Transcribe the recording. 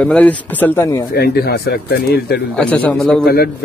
मतलब ये फिसलता नहीं है, एंटी, हाँ सरकता नहीं, हिलता डुलता। अच्छा, मतलब कलर।